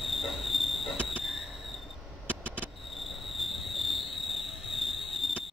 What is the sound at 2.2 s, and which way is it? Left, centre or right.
Vehicle, right.